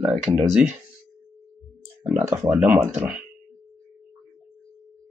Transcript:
Like እንደዚህ እናጠፋዋለን ማለት ነው።